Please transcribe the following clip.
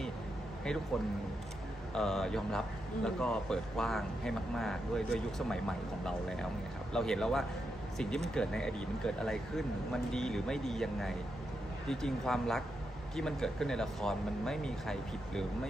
ให้ทุกคน ยอมรับแล้วก็เปิดกว้างให้มาก ๆ ด้วยยุคสมัยใหม่ของเราแล้วเนี่ยครับเราเห็นแล้วว่าสิ่งที่มันเกิดในอดีตมันเกิดอะไรขึ้น มันดีหรือไม่ดียังไง จริงๆ ความรักที่มันเกิดขึ้นในละครมันไม่มีใครผิดหรือไม่